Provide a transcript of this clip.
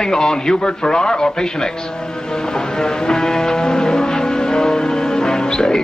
On Hubert Farrar or Patient X? Say,